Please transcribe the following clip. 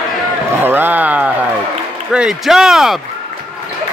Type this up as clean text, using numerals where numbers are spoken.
All right. Great job.